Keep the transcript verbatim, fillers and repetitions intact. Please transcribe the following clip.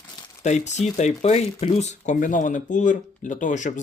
Type-C, Type-A, плюс комбінований пулер для того, щоб